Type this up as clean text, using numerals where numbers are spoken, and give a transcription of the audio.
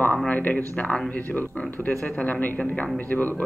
আমরা এটাকে যদি আনভিজিবল থুতে চাই তাহলে আমরা এখান থেকে আনভিজিবল।